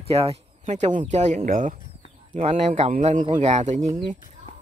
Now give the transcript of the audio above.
Chơi, nói chung chơi vẫn được, nhưng mà anh em cầm lên con gà tự nhiên cái.